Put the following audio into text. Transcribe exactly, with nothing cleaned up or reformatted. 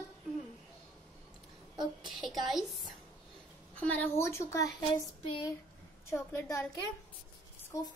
Okay guys, हमारा हो चुका है। इस पे चॉकलेट डाल के इसको।